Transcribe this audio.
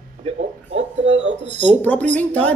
Outros Ou o próprio inventário.